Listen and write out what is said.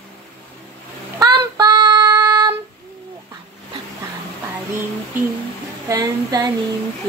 Pam pam! Pam pam palim pim, pam palim.